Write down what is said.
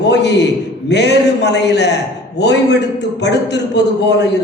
போய் மேரு மலையில ஓய்வெடுத்து படுத்திருப்பது போல.